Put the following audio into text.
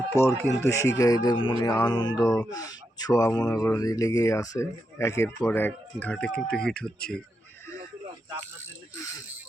পর কিন্তু শিকারীদের মনে আনন্দ ছোঁয়া মনে করেন যে লেগেই আছে। একের পর এক ঘাটে কিন্তু হিট হচ্ছেই।